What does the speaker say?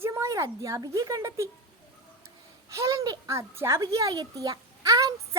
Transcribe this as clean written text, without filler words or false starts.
ഒരു അധ്യാപികയെ കണ്ടെത്തി. ഹെലന്റെ അധ്യാപികയായി എത്തിയ ആൻ.